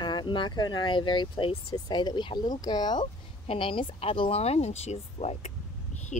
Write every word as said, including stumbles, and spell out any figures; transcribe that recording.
Uh, Marco and I are very pleased to say that we had a little girl. Her name is Adeline, and she's like